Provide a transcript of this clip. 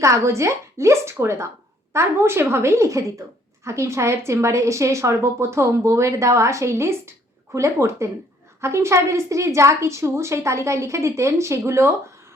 কাগজে লিস্ট করে দাও। তার বউ সেভাবেই লিখে দিত। হাকিম সাহেব চেম্বারে এসে সর্বপ্রথম বউয়ের দেওয়া সেই লিস্ট খুলে পড়তেন। হাকিম সাহেবের স্ত্রী যা কিছু সেই তালিকায় লিখে দিতেন সেগুলো